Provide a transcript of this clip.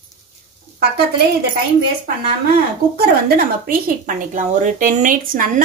பக்கத்துலேயே இதை time waste பண்ணாமல் குக்கரை வந்து நம்ம ப்ரீ ஹீட் பண்ணிக்கலாம். ஒரு 10 மினிட்ஸ் நல்லா.